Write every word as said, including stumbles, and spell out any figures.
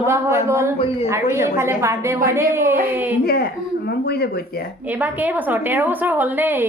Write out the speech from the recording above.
হৈ গ'ল আৰু এইফালে বাৰ্থডে বয় দেই। মন পৰি যাব এতিয়া। এইবাৰ কেইবছৰ? তেৰ বছৰ হ'ল দেই।